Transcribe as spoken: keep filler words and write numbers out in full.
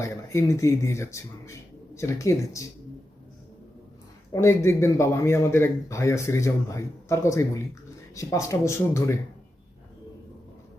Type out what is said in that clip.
লাগে না, এমনিতেই দিয়ে যাচ্ছে মানুষ। সেটা কে দিচ্ছে? অনেক দেখবেন বাবা, আমি আমাদের এক ভাই আছে রেজাউল ভাই, তার কথাই বলি, সে পাঁচটা বছর ধরে।